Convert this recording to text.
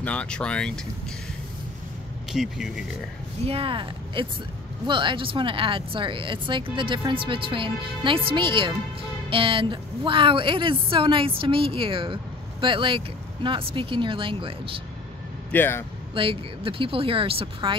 Not trying to keep you here. Yeah, it's, well, I just want to add, sorry, it's like the difference between nice to meet you and wow, it is so nice to meet you, but like not speaking your language. Yeah. Like the people here are surprised.